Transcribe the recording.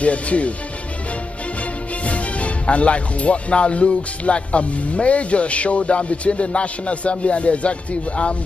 There too. And like what now looks like a major showdown between the National Assembly and the executive arm.